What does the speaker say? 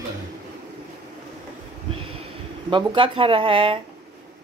बाबू क्या खा रहा है?